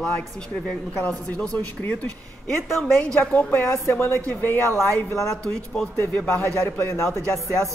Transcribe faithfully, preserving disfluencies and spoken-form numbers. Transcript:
Like, se inscrever no canal se vocês não são inscritos e também de acompanhar a semana que vem a live lá na twitch ponto tv barra Diário Planinauta de acesso.